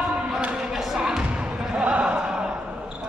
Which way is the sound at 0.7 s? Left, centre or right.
Centre.